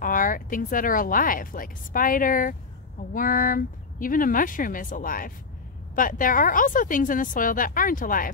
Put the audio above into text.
Are things that are alive, like a spider, a worm, even a mushroom is alive. But there are also things in the soil that aren't alive.